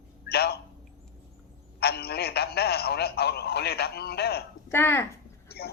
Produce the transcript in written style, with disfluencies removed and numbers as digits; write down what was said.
เดี๋ยว อันเลขดับเด้อ เอาเด้อ เอาเลขดับเด้อ จ้า